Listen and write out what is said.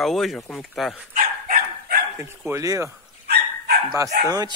Hoje, ó, como que tá. Tem que colher, ó, bastante.